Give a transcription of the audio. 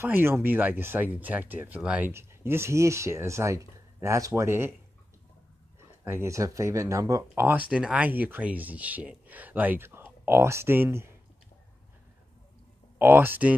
Why you don't be like a psychic detective? Like, you just hear shit. It's like, that's what it. Like, it's her favorite number. Austin, I hear crazy shit. Like, Austin.